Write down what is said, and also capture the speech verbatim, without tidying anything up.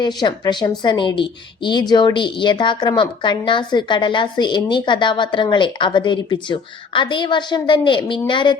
വേഷം പ്രശംസ നേടി. ഈ ജോഡി യഥാക്രമം കണ്ണാസ്, കടലാസ് എന്നീ കഥാപാത്രങ്ങളെ അവതരിപ്പിച്ചു. അതേ വർഷം തന്നെ മിന്നാരത്തിൽ.